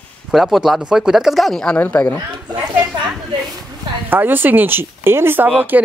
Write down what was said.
Foi lá pro outro lado, foi? Cuidado com as galinhas. Ah, não, ele não pega, não. Aí o seguinte, eles estavam querendo.